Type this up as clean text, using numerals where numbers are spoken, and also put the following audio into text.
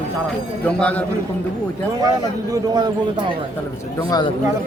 ডোঙ্গা হাজার করে কম দেবো ওইটা। তাহলে বেশি ডোঙ্গা হাজার।